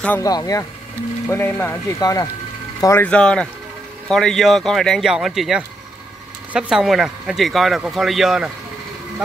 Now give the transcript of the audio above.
Thon gọn nha. Bên em nè anh chị coi nè, Ford Laser nè, Ford Laser con này đang giòn anh chị nha. Sắp xong rồi nè, anh chị coi nè, con Ford Laser nè.